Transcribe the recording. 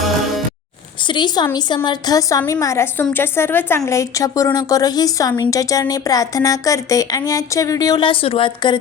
श्री स्वामी समर्थ. स्वामी महाराज तुमच्या सर्व चांगल्या इच्छा पूर्ण करो ही स्वामींच्या चरणी प्रार्थना करते आणि आजच्या व्हिडिओला सुरुवात करते.